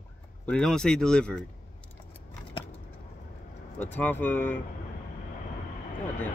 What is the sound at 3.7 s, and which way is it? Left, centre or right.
Speech, centre.